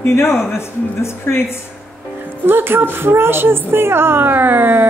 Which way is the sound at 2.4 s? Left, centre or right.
Right.